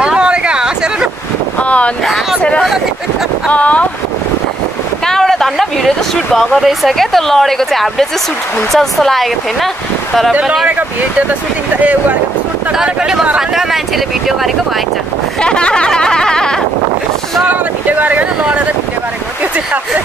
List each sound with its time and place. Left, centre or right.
0.0 s a sound: centre
1.6 s boat: centre
3.4 s speech: centre
5.0 s speech: centre
11.8 s speech: centre
12.7 s speech: centre
15.4 s speech: centre
17.5 s speech: right